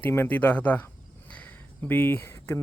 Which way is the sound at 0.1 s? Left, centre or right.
Left.